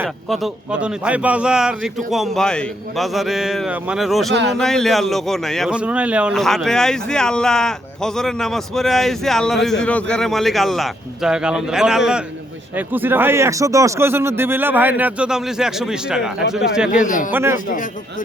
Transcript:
কত কত নিচ্ছে? ভাই বাজার একটু কম ভাই, বাজারে মানে রসুনও নাই, লেয়ার লোকও নাই। এখন রসুনও নাই, লেয়ার লোকও নাই। হাটে আইছি, আল্লাহ ফজরের নামাজ পড়ে আইছি, আল্লাহ রিজি রোজগারের মালিক আল্লাহ। যাই হোক, আলহামদুলিল্লাহ। এখন আল্লাহ এই কুচিটা ভাই 110 কয়জন দিবিলা ভাই, ন্যায্য দাম লিছে 120 টাকা। 120 টাকা কেজি। মানে।